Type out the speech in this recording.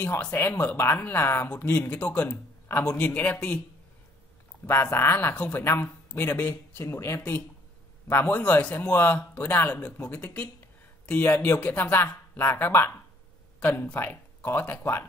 Họ sẽ mở bán là 1.000 cái token, 1.000 cái NFT và giá là 0,5 BNB trên một NFT. Và mỗi người sẽ mua tối đa là được một cái ticket. Thì điều kiện tham gia là các bạn cần phải có tài khoản.